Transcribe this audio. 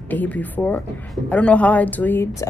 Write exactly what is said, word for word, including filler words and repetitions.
day before. I don't know how I do it.